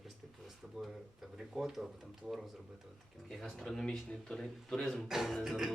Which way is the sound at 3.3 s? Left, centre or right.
Centre.